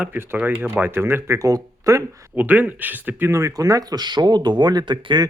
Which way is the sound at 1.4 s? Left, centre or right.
Right.